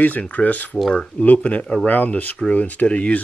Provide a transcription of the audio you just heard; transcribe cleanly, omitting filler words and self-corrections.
Reason, Chris, for looping it around the screw instead of using